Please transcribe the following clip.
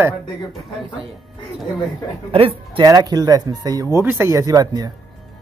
अरे चेहरा खिल रहा है इसमें, सही है, वो भी सही है, ऐसी बात नहीं है।